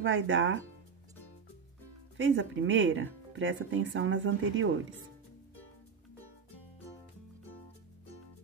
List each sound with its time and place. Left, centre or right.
0.0 s speech: right
2.1 s speech: right